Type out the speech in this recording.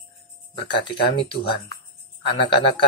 Berkati kami Tuhan, anak-anak.